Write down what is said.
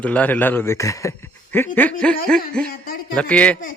લારે લારો દેખાય. ઈ તો બી લઈ ગયા તડકાના લકી. તાપે.